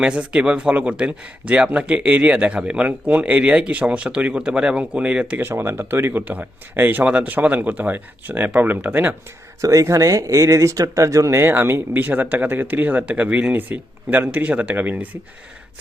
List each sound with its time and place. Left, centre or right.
0.0 s speech: centre
5.4 s speech: right
9.6 s speech: right; by 15.2 s centre